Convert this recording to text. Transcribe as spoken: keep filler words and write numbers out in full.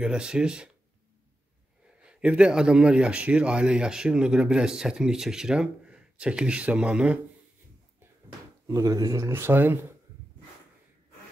Görəsiniz. Evdə adamlar yaşayır, ailə yaşayır. Ona görə biraz çətinlik çəkirəm çəkiliş zamanı. Ona görə üzrlü sayın.